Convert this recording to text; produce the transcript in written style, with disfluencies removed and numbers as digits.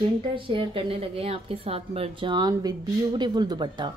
Winter share करने लगे हैं आपके साथ मरजान विद ब्यूटीफुल dupatta.